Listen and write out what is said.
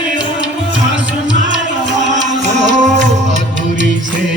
અધૂરી છે.